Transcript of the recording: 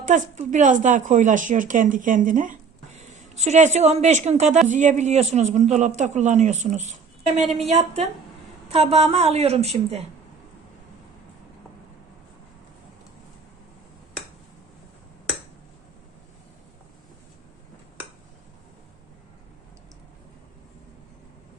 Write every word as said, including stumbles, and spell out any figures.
Biraz daha koyulaşıyor kendi kendine. Süresi on beş gün kadar yiyebiliyorsunuz bunu, dolapta kullanıyorsunuz. Menemenimi yaptım. Tabağıma alıyorum şimdi.